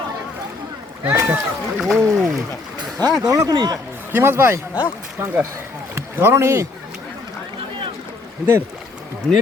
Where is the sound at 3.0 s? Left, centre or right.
Right.